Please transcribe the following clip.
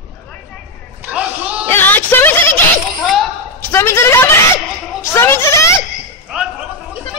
いやー、木曽光け、木曽光頑張れ、木曽光。